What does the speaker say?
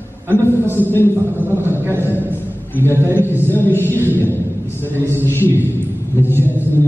أما في الفصل الثاني فقد تطرق الكاتب إلى تاريخ الزاوية الشيخية نسبة لاسم الشيخ التي جاءت.